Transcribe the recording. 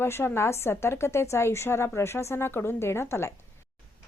रहिवाशांना सतर्कतेचा इशारा प्रशासनाकडून देण्यात आलाय.